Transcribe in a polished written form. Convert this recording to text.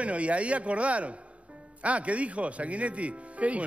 Bueno, y ahí acordaron. Ah, ¿qué dijo Sanguinetti? ¿Qué dijo?